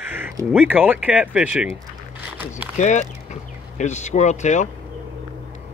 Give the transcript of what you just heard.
We call it catfishing. Here's a cat. Here's a squirrel tail.